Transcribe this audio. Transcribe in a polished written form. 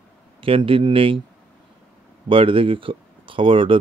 Canteen নেই, বাইরে থেকে খাবার অর্ডার।